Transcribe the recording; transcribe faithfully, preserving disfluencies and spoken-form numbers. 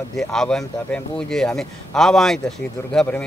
मध्ये आवाहयामि स्थापयामि पूजयामि। आवाहित श्री दुर्गा परमे।